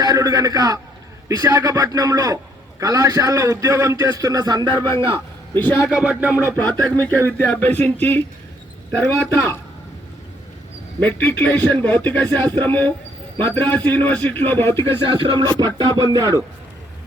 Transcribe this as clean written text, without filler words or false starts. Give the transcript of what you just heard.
కనుక విశాఖపట్నంలో కళాశాలలో ఉద్యోగం చేస్తున్న సందర్భంగా విశాఖపట్నంలో ప్రాథమిక విద్య అభ్యసించి తర్వాత మెట్రికులేషన్ భౌతిక శాస్త్రము, మద్రాసు యూనివర్సిటీలో భౌతిక శాస్త్రంలో పట్టా పొందాడు.